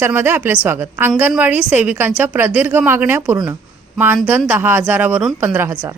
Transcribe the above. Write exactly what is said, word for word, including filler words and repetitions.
मध्ये आपले स्वागत. अंगणवाडी सेविकांच्या प्रदीर्घ मागण्या पूर्ण, मानधन दहा हजारावरून पंधरा हजार.